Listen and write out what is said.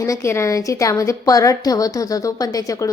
ना किराणाची, त्यामध्ये परत ठेवत होता तो, पण त्याच्याकडून.